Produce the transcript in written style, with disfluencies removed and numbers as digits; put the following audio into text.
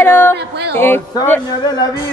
Sueño de la vida.